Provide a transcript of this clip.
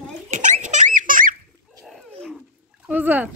Uzat.